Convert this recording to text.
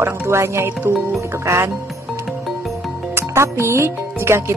Orang tuanya itu gitu kan. Tapi jika kita